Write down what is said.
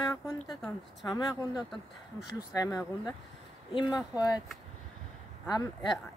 Eine Runde, dann zweimal eine Runde und dann am Schluss dreimal eine Runde. Immer halt.